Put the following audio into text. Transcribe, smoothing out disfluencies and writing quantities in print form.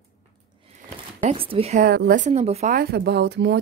Next, we have lesson number 5 about more.